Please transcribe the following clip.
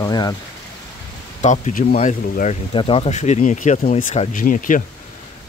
Dá uma olhada. Top demais o lugar, gente. Tem até uma cachoeirinha aqui, ó. Tem uma escadinha aqui, ó.